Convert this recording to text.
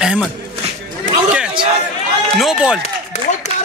Ahmed catch, no ball.